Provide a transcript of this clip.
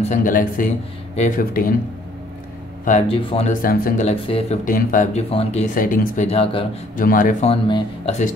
Samsung Galaxy A15 5G phone, Samsung Galaxy A15 5G phone की settings पे जाकर जो हमारे फ़ोन में असिस्ट।